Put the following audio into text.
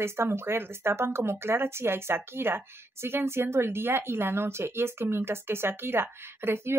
De esta mujer destapan como Clara Chía y Shakira siguen siendo el día y la noche, y es que mientras que Shakira recibe